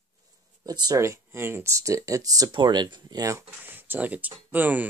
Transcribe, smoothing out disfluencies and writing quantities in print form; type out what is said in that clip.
It's sturdy, and it's supported, you know. It's not like it's boom.